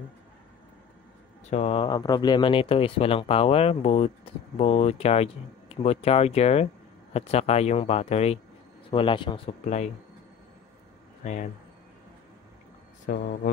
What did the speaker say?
So, ang problema nito is walang power, both charger at saka yung battery. So, wala siyang supply. Ayan. So, kung